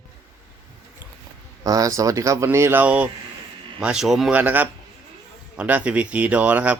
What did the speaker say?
สวัสดีครับวันนี้เรา มาชมกันนะครับ Honda Civic 4 ดอนะครับ